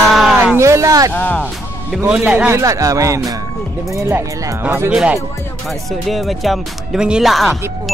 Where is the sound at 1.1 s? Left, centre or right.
Left.